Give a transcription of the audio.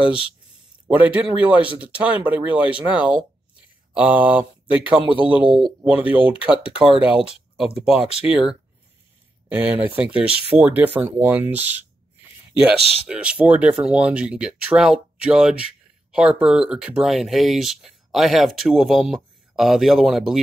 What I didn't realize at the time, but I realize now, they come with a little one of the old cut the card out of the box here. And I think there's four different ones. Yes, there's four different ones. You can get Trout, Judge, Harper, or Ke'Bryan Hayes. I have two of them. The other one, I believe,